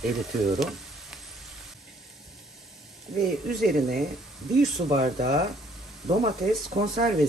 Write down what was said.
Eritiyorum. Ve üzerine bir su bardağı domates konservesi.